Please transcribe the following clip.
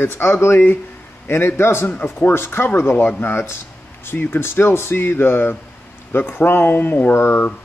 It's ugly, and it doesn't, of course, cover the lug nuts, so you can still see the chrome or